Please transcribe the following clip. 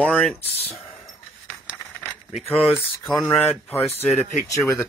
Warrants because Conrad posted a picture with a